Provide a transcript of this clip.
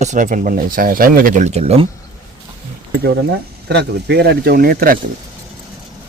ரைஃபன் பண்ண சைன் வைக்க சொல்லி சொல்லும். அடித்த உடனே திறக்குது. பேர் அடித்த உடனே திறக்குது.